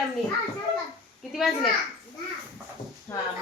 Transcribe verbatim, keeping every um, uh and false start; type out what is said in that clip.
किती वाजले? हा.